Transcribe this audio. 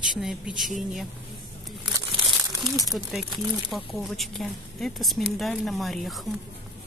Печенье. Есть вот такие упаковочки. Это с миндальным орехом.